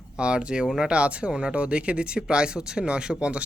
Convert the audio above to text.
আর যে ওড়নাটা আছে ওড়নাটাও দেখিয়ে দিচ্ছি। প্রাইস হচ্ছে 950।